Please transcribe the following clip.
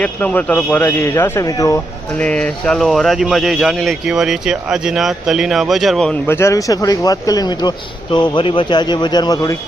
એક નંબર તરફ હરાજી જશે મિત્રો. અને ચાલો હરાજીમાં જઈ જાણી લઈ કેવા રહી છે આજના તલીના બજાર ભાવ. બજાર વિશે થોડીક વાત કરીએ મિત્રો, તો ફરી પાછી આજે બજારમાં થોડીક.